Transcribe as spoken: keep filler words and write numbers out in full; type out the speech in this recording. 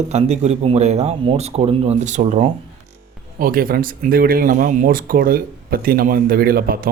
தந்தி குறிப்பு முறையை தான் மோர்ஸ் கோடுன்னு வந்துட்டு சொல்கிறோம். ஓகே ஃப்ரெண்ட்ஸ், இந்த வீடியோவில் நம்ம மோர்ஸ் கோடு பற்றி நம்ம இந்த வீடியோவில் பார்த்தோம்.